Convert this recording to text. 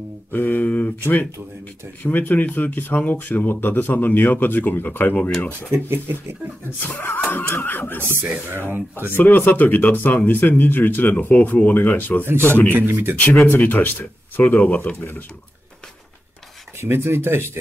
うっせえな、本当に。それはさておき、伊達さん、2021年の抱負をお願いします。何特に真剣に見てんの？鬼滅に対して。それではまたメールします。鬼滅に対して。